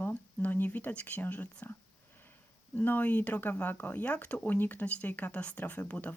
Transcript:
No nie widać księżyca. No i droga Wago, jak tu uniknąć tej katastrofy budowlanej?